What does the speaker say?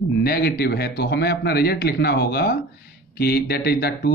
Negative है। तो हमें अपना रिजल्ट लिखना होगा कि that is the two.